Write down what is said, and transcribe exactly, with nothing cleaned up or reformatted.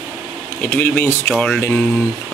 It will be installed in.